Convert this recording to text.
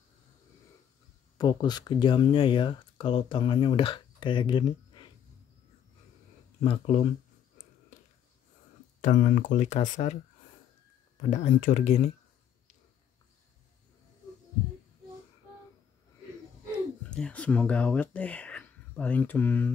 Fokus ke jamnya ya, kalau tangannya udah kayak gini. Maklum, tangan kulit kasar pada hancur gini. Ya, semoga awet deh. Paling cuma